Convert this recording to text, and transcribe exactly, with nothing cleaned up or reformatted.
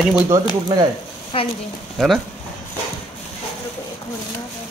नहीं, वही तो है जो टूटने का है। हाँ जी। है ना?